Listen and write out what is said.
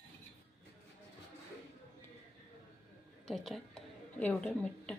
त्याच्यात एवढं मीठ.